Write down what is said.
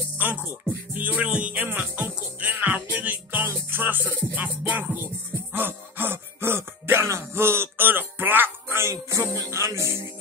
uncle. He really ain't my uncle, and I really don't trust him. My bunkle. Huh, huh, huh. Down the hub of the block, I ain't tripping. I'm just